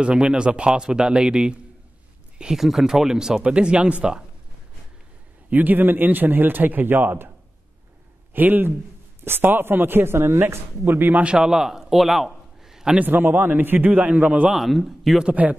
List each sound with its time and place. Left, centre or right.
0.0 s a man's voice: right
2.3 s a sound: centre
2.6 s a man's voice: centre; by 4.2 s right
5.5 s speech: right
8.3 s a man's voice: right
11.4 s a sound: centre
12.9 s speech: right
14.1 s speech: right
14.5 s a man's voice: centre
15.4 s speech: right